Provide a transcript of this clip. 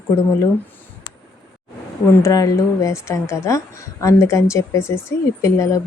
కుడుములు, ఉండ్రాళ్ళు వేస్తాం కదా, అందుకని చెప్పేసి పిల్లలు.